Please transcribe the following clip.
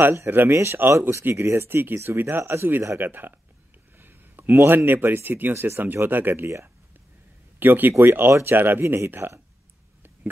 रमेश और उसकी गृहस्थी की सुविधा असुविधा का था। मोहन ने परिस्थितियों से समझौता कर लिया, क्योंकि कोई और चारा भी नहीं था।